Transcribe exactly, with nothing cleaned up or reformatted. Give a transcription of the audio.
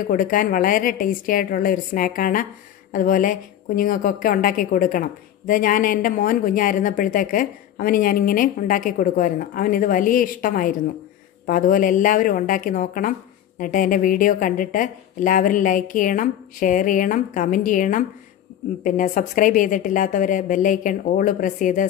കൊടുക്കാൻ വളരെ ടേസ്റ്റി ആയിട്ടുള്ള ഒരു സ്നാക്കാണ്. അതുപോലെ കുഞ്ഞുങ്ങൾക്കൊക്കെ ഉണ്ടാക്കി കൊടുക്കണം. ഇത് ഞാൻ എന്റെ മോൻ കുഞ്ഞായിരുന്നപ്പോഴത്തേക്ക് അവന് ഞാനിങ്ങനെ ഉണ്ടാക്കി കൊടുക്കുമായിരുന്നു. അവനിത് വലിയ ഇഷ്ടമായിരുന്നു. അപ്പോൾ അതുപോലെ എല്ലാവരും ഉണ്ടാക്കി നോക്കണം. എന്നിട്ട് എന്റെ വീഡിയോ കണ്ടിട്ട് എല്ലാവരും ലൈക്ക് ചെയ്യണം, ഷെയർ ചെയ്യണം, കമൻറ്റ് ചെയ്യണം. പിന്നെ subscribe ചെയ്തിട്ടില്ലാത്തവർ bell icon all press ചെയ്ത്.